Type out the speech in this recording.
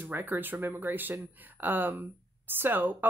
Records from immigration.